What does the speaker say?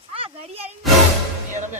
આ ઘડિયાળ. રમે.